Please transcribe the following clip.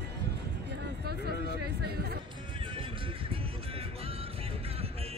Ja, sonst was ich.